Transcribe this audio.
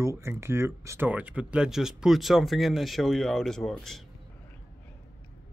And gear storage. But let's just put something in and show you how this works.